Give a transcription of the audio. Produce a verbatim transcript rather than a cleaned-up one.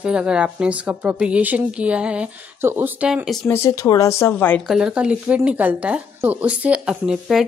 फिर अगर आपने इसका प्रोपिगेशन किया है तो उस टाइम इसमें से थोड़ा सा वाइट कलर का लिक्विड निकलता है, तो उससे अपने पेट।